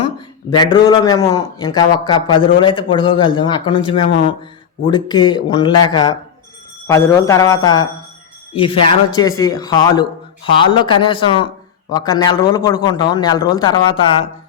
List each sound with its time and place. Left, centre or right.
0.5 s a man's voice: centre